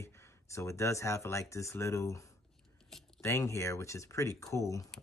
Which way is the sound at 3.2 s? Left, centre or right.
Left.